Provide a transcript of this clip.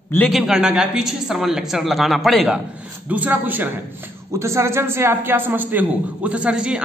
लेकिन करना क्या है, पीछे श्रवण लेक्चर लगाना पड़ेगा। दूसरा क्वेश्चन है, उत्सर्जन से आप क्या समझते हो? उत्सर्जी